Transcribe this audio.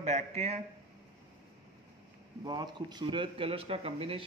Back के हैं, बहुत खूबसूरत कलर्स का कॉम्बिनेशन।